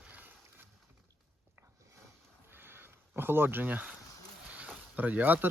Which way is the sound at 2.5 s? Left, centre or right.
Right.